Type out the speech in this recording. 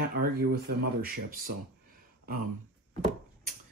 Argue with the mothership, so.